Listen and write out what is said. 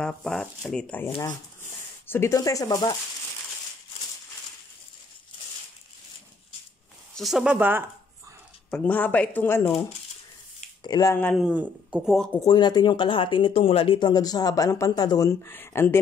Apat, palita, ayan na. So, dito tayo sa baba. So, sa baba, pag mahaba itong ano, kailangan kukunin natin yung kalahati nito mula dito hanggang sa haba ng pantalon. And then,